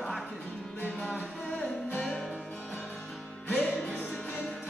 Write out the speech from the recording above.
I can lay my head. Hey, Mr.